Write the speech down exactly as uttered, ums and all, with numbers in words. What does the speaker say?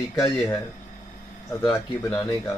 तरीका ये है अदराकी बनाने का।